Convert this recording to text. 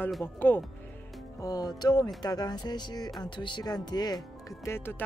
먹고 조금 있다가 한 3시, 한 2시간 뒤에 그때 또.